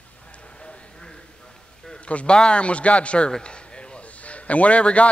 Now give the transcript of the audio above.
Because Byram was God's servant. And whatever God